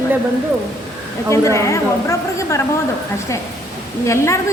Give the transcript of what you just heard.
ಇಲ್ಲೇ ಬಂದು ಯಾಕೆಂದರೆ ಒಬ್ರೊಬ್ರಿಗೆ ಬರ್ಬೋದು ಅಷ್ಟೇ, ಎಲ್ಲರಿಗೂ.